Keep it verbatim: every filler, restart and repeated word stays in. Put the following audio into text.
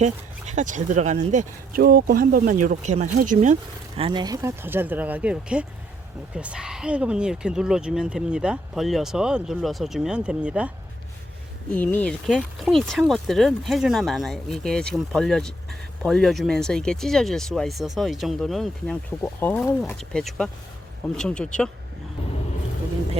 해가 잘 들어가는데 조금 한 번만 요렇게만 해주면 안에 해가 더 잘 들어가게 이렇게 이렇게 살그머니 이렇게 눌러주면 됩니다. 벌려서 눌러서 주면 됩니다. 이미 이렇게 통이 찬 것들은 해주나 마나요. 이게 지금 벌려, 벌려주면서 이게 찢어질 수가 있어서 이 정도는 그냥 두고, 어우, 아주 배추가 엄청 좋죠. 여긴 배.